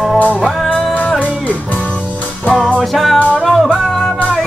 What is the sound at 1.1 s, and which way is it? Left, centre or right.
Music, left.